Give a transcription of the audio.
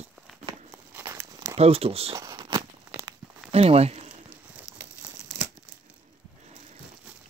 Postals. Anyway.